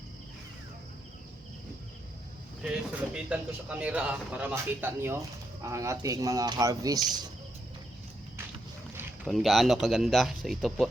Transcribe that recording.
Okay, so lapitan ko sa camera para makita niyo ang ating mga harvest kung gaano kaganda. So ito po.